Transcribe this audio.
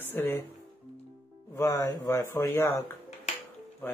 X-ray. Y, Y for yak. Y.